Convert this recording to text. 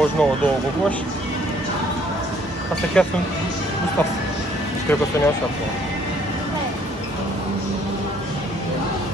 29, două gogoși. Astea chiar sunt gustoase. Deci cred că o să ne iau și acum.